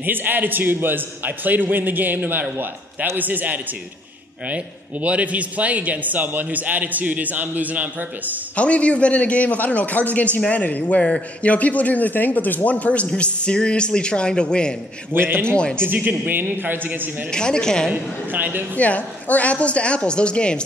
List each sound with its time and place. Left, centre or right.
0.0 s a man's voice: right
5.0 s a man's voice: right
8.5 s a man's voice: left
15.1 s a man's voice: right
15.4 s a man's voice: centre
15.8 s a man's voice: right
17.3 s speech: centre
17.9 s a man's voice: right
18.8 s a man's voice: left